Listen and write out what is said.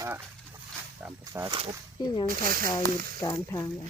ตามภาษากบ อิหยังขาวๆ อยู่กลางทางอะ